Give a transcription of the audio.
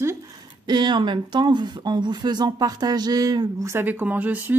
Et en même temps, en vous faisant partager, vous savez comment je suis.